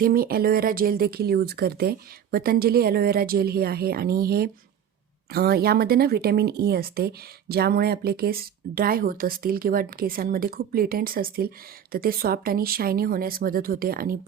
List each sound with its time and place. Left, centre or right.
0.0 s speech: right